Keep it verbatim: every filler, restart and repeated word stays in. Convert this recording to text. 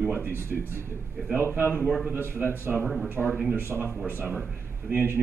We want these students to do. If they'll come and work with us for that summer, and we're targeting their sophomore summer for the engineering.